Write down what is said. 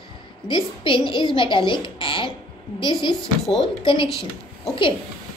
This pin is metallic and this is whole connection. Okay.